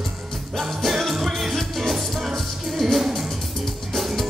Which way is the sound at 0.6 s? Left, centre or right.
Centre.